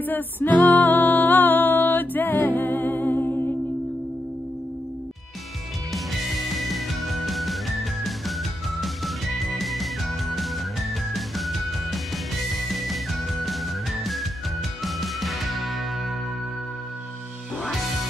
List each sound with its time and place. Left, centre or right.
0.0 s music: left
5.9 s music: centre